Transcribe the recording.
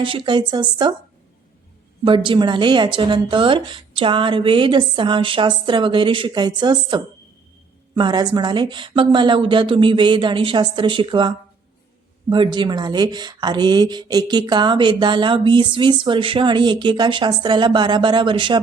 शिकायचं असतं? भटजी म्हणाले, याच्यानंतर 4 वेद, 6 शास्त्र वगैरे शिकायचं असतं. महाराज म्हणाले, मग मला उद्या तुम्ही वेद आणि शास्त्र शिकवा. भटजी म्हणाले, अरे एकेका वेदाला 20-20 वर्ष आणि एकेका शास्त्राला 12-12 वर्ष.